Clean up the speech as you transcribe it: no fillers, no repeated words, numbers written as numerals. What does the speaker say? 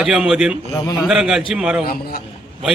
నిజాముద్దీన్ అందరం కలిసి మరో.